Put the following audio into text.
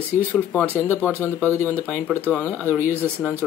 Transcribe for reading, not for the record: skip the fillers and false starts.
Useful parts, எந்த parts வந்து பகுதி வந்து பயன்படுத்துவாங்க, அதோட யூசஸ் என்னன்னு.